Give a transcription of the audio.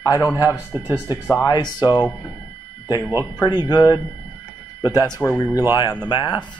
I don't have statistics eyes, so they look pretty good, but that's where we rely on the math.